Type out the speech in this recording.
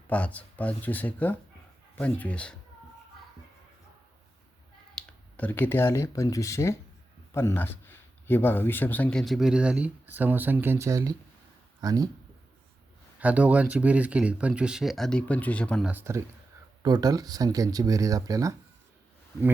5, 25 एक 25, तर किती आले? 2550. हे बघा, विषम संख्यांची बेरीज आली, समसंख्यांची आली आणि ह्या दोघांची बेरीज केली 2500 अधिक 2550, तर टोटल संख्यांची बेरीज आपल्याला.